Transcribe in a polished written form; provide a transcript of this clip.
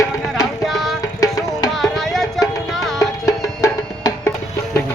राहू द्या शिवबारायाच्या गुणाची.